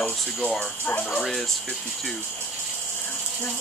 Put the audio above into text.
Cigar from the Riz 52.